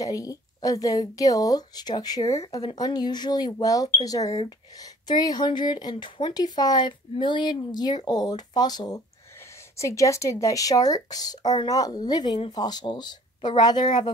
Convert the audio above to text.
Study of the gill structure of an unusually well-preserved 325 million year old fossil suggested that sharks are not living fossils, but rather have